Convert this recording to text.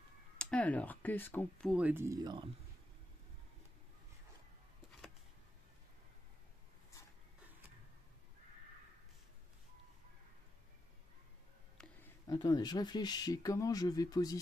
Alors, qu'est-ce qu'on pourrait dire? Attendez, je réfléchis. Comment je vais positionner?